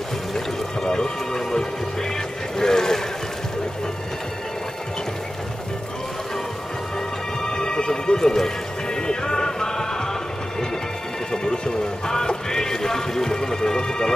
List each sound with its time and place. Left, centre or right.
0.8 s music: left
2.5 s boat: left
7.4 s music: left
11.3 s music: left